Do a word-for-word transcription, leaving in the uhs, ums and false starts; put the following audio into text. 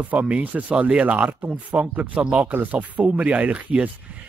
van mense sal lê, hulle harte ontvanklik sal maak, hulle sal vul met die Heilige Gees.